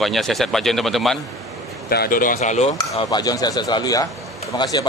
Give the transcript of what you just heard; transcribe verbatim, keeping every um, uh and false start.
Banyak sehat Pak John teman-teman. Kita doakan selalu uh, Pak John sehat-sehat selalu ya. Terima kasih ya Pak.